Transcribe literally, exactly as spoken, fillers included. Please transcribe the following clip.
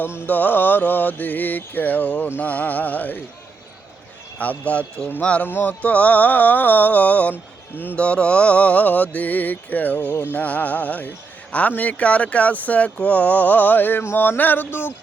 দরদি কেউ নাই। আব্বা তোমার মতন দরদি কেউ নাই। আমি কার কাছে কই মনের দুঃখ।